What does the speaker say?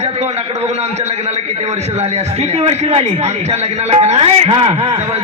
तोंडाकडे बघून आमच्या लग्नाला किती वर्ष झाली असतील? किती वर्ष झाली? आमच्या लग्नाला का नाही हा. जवळ.